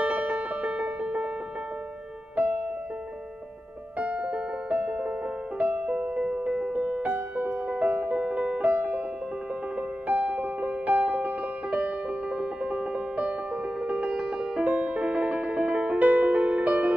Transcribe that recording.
(no speech)